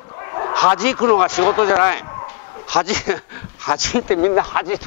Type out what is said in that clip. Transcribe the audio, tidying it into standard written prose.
弾くのが仕事じゃない。弾いてみんな弾いて。